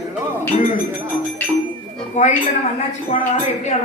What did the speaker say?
கோயில்ல நம்ம அண்ணாச்சி போன வாரம் எப்படி?